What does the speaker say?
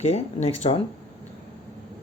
Okay, next one.